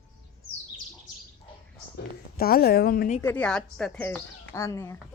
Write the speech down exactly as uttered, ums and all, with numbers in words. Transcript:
તો હાલો, હવે અમે નીકળીએ. આજ તો થઈ આને.